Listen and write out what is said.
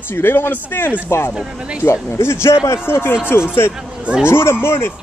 To you. They don't understand this Bible. This is Jeremiah 14:2. It said, Judah mourneth.